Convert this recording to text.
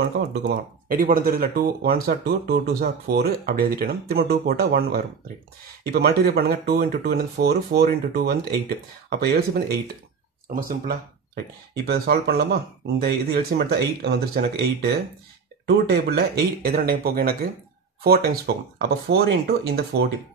1, 2, 1. எப்படி போட தெரியல. 2 1s are 2, 2 2s are 4 அப்படி எழுதிட்டேன். திரும்ப 2 போட்டால் 1 வரும். ரைட். இப்போ மல்டிப்ளை பண்ணுங்கள். 2 இன்ட்டு 2 வந்து 4, 4 இன்ட்டு 2 வந்து 8. அப்போ எல்சிஎம் வந்து 8. ரொம்ப சிம்பிளாக. ரைட். இப்போ சால்வ் பண்ணலாமா? இந்த இது எல்சிஎம் எடுத்தால் 8 வந்துருச்சு எனக்கு. 8 2 டேபிளில் 8 எத்தனை டைம் போகும் எனக்கு? 4 டைம்ஸ் போகும். அப்போ 4 இன்ட்டு இந்த 14.